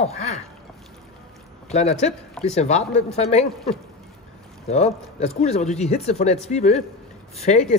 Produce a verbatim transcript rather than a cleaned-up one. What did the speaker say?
Oha. Kleiner Tipp, bisschen warten mit dem Vermengen. So, das Gute ist aber, durch die Hitze von der Zwiebel fällt jetzt